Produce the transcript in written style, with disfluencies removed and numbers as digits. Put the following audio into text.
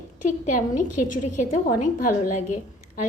ঠিক তেমনই খিচুড়ি খেতেও অনেক ভালো লাগে। আর